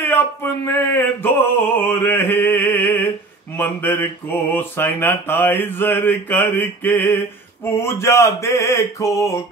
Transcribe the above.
अपने धो रहे। मंदिर को सैनिटाइजर करके पूजा देखो।